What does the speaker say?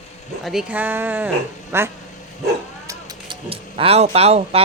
สวัสดีค่ะ มา เป่าเป่าเป่า